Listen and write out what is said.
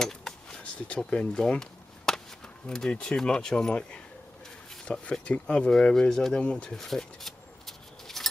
That's the top end gone. I'm going to do too much, I might start affecting other areas I don't want to affect.